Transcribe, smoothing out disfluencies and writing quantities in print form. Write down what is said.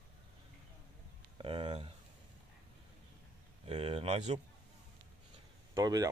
Nói giúp. Tôi bây giờ.